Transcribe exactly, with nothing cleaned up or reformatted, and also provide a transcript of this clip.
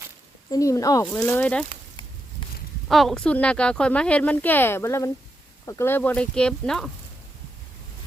อันนี้มันออกเลยเลยได้อ ออกสุดนะก็คอยมาเฮ็ดมันแก่บ่แล้วมันข้อยก็เลยบ่ได้เก็บเนาะ